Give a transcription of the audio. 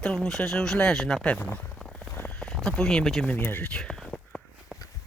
Myślę, że już leży na pewno. To później będziemy mierzyć.